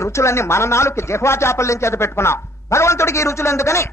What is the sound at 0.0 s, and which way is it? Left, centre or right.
Speech, left.